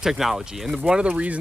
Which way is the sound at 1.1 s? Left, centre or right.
Right.